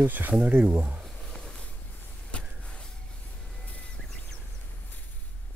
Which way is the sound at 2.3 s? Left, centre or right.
Centre.